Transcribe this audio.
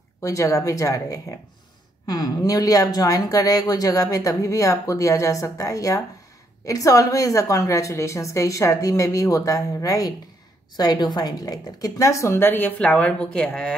कोई जगह पे जा रहे हैं, न्यूली आप ज्वाइन कर रहे हैं कोई जगह पे, तभी भी आपको दिया जा सकता है, या it's always a congratulations, कहीं शादी में भी होता है, right? So I do find like that. कितना सुंदर ये फ्लावर बुके आया।